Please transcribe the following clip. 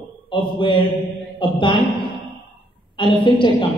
of where a bank and a fintech company.